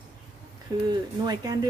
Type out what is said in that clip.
คือหน่วยการเรียน